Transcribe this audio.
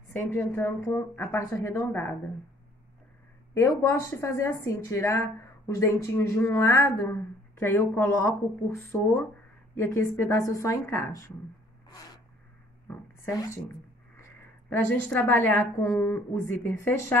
Sempre entrando com a parte arredondada. Eu gosto de fazer assim, tirar os dentinhos de um lado, que aí eu coloco o cursor e aqui esse pedaço eu só encaixo. Ó, certinho. Pra gente trabalhar com o zíper fechado,